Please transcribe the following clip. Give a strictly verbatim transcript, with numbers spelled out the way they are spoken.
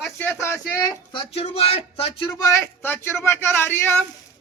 पाचशे, सहाशे, सातशे रुपये, सातशे रुपये, सातशे रुपये कर आर्यम.